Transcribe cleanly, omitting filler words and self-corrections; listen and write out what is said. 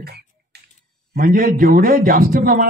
म्हणजे जेवढे जास्त प्रमाणात.